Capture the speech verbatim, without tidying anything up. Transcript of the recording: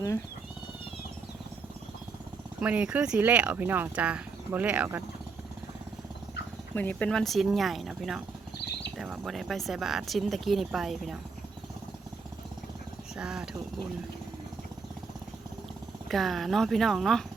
มื้อนี้คือสีแล้วพี่น้องจ้าบ่แล้วก็ มื้อนี้เป็นวันศีลใหญ่นะพี่น้อง แต่ว่าบ่ได้ไปใส่บาตรศีลตะกี้นี่ไปพี่น้อง สาธุบุญ กะเนาะพี่น้องเนาะ